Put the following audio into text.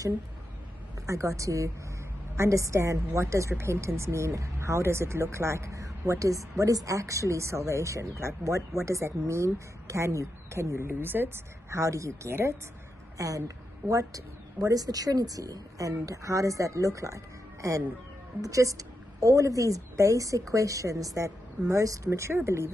I got to understand, what does repentance mean? How does it look like? What is actually salvation? Like, what does that mean? Can you lose it? How do you get it? And what is the Trinity, and how does that look like? And just all of these basic questions that most mature believers